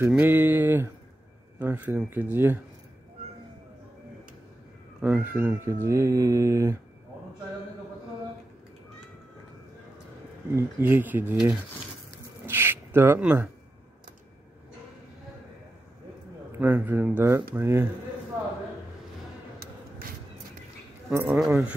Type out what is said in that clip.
Ye. Aferin kediye. Aferin kediye. Ye. Ye kediye. Şşt, dağıtma. Aferin, dağıtma, ye. Aferin.